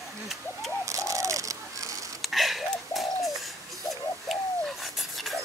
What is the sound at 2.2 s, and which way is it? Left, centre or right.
Bird, centre.